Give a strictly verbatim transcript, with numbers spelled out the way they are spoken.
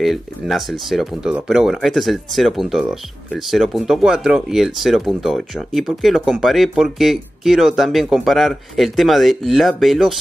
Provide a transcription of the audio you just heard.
El N A S el cero punto dos. Pero bueno, este es el cero punto dos, el cero punto cuatro y el cero punto ocho. ¿Y por qué los comparé? Porque quiero también comparar el tema de la velocidad.